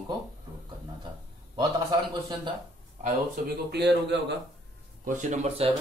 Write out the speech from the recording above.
को प्रूव करना था। बहुत आसान क्वेश्चन था, I hope सभी को क्लियर हो गया होगा। Question number 7।